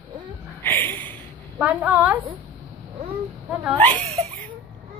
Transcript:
Panos? Panos?